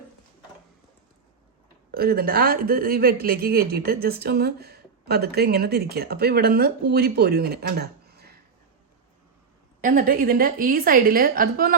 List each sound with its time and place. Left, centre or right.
1.9 s speech: right
9.8 s speech: right